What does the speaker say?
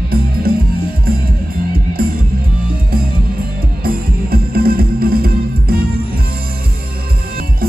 (no speech)